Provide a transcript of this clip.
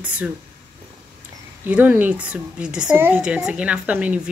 To be disobedient again after many.